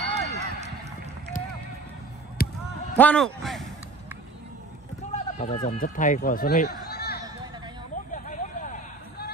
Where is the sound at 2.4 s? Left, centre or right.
Left.